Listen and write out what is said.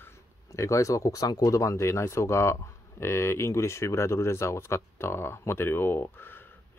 外装は国産コードバンで、内装が、 English Bridle Leather を使ったモデルを、